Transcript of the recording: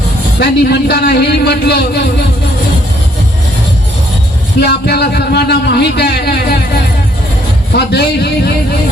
त्यांनी म्हणताना हेही म्हटलं की आपल्याला सर्वांना माहित आहे, हा देश.